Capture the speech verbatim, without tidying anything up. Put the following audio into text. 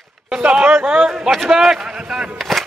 Stop, Bert. Watch your back.